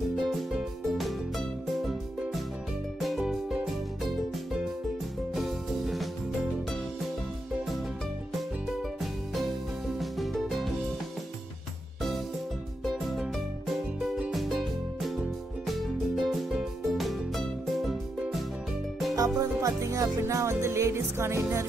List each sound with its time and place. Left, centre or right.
0.3 s music: centre
3.0 s music: centre
5.3 s music: centre
9.9 s music: centre
12.8 s music: centre
14.3 s music: centre
19.1 s music: right